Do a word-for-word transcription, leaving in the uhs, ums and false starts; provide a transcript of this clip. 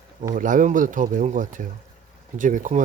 어, 라면보다 더 매운 것 같아요. 굉장히 매콤한.